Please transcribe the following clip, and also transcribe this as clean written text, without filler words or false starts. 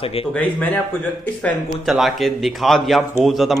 सके। तो गाइस मैंने आपको जो इस फैन को चला के दिखा दिया, बहुत ज्यादा।